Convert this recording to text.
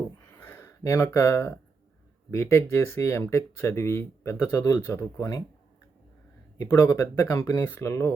నేను ఒక బీటెక్ చేసి ఎంటెక్ చదివి పెద్ద చదువులు చదువుకొని ఇప్పుడు ఒక పెద్ద కంపెనీస్లలో.